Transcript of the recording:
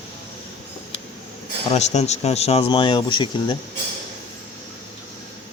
Araçtan çıkan şanzıman yağı bu şekilde.